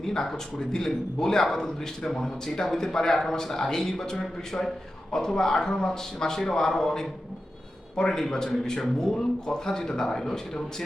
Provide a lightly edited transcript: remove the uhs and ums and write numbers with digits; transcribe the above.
নাকচ করে দিলেন বলে আপাতত দৃষ্টিতে মনে হচ্ছে। এটা হইতে পারে 18 মাসের আগেই নির্বাচনের বিষয়, অথবা 18 মাসেরও আরো অনেক পরে নির্বাচনের বিষয়। মূল কথা যেটা দাঁড়াইলো সেটা হচ্ছে,